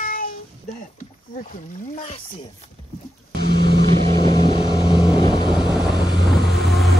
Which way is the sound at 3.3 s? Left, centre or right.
Right.